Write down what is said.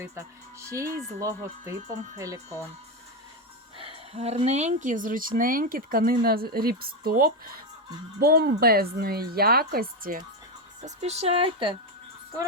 Ще й з логотипом Хелікон. Гарненькі, зручненькі, тканина ріпстоп бомбезної якості. Поспішайте! Скоро.